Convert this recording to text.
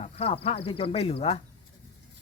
ฆ่าพระที่จนไม่เหลือ